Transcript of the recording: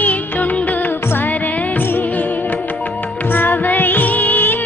പരനേ. അവയി.